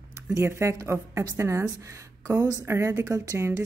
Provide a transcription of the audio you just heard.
The effect of abstinence cause radical changes.